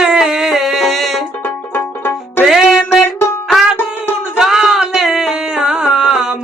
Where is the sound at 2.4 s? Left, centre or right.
Centre.